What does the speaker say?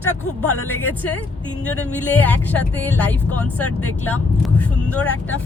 খুব ভালো লেগেছে, তিনজনে মিলে একসাথে লাইভ কনসার্ট দেখলাম, খুব সুন্দর একটা।